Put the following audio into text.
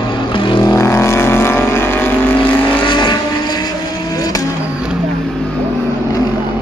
(no speech)